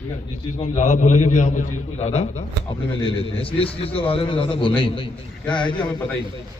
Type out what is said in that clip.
ठीक है, जिस चीज को हम ज्यादा बोलेंगे फिर हम उस चीज को ज्यादा अपने में ले लेते हैं, इसलिए इस चीज के बारे में ज्यादा बोलना ही नहीं। क्या है जी, हमें पता ही नहीं।